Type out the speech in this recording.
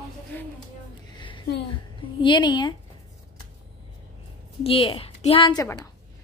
ये नहीं है, ये है, ध्यान से पढ़ो।